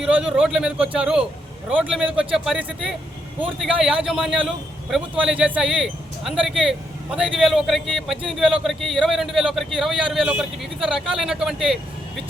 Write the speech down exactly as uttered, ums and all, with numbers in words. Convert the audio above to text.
ఈరోజు రోడ్ల మీదకి వచ్చారు. రోడ్ల మీదకి వచ్చే పరిస్థితి పూర్తిగా యాజమాన్యాలు, ప్రభుత్వాలే చేశాయి. అందరికీ పదహైదు వేలు ఒకరికి, పద్దెనిమిది వేలు ఒకరికి, ఇరవై రెండు వేలు ఒకరికి, ఇరవై ఆరు వేలు ఒకరికి, వివిధ రకాలైనటువంటి.